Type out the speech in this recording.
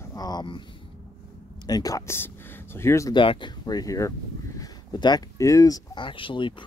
and cuts. So here's the deck right here. The deck is actually